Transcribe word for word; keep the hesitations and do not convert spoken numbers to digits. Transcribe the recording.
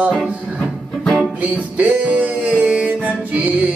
Please stay and.